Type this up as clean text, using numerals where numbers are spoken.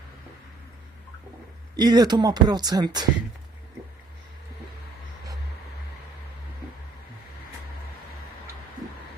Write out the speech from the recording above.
Ile to ma procent?